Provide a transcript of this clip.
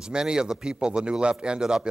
Many of the people of the New Left ended up